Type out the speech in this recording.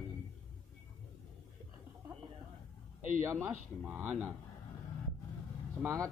Iya Mas, gimana? Semangat.